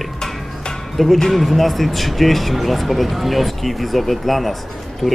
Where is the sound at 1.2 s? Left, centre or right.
Centre.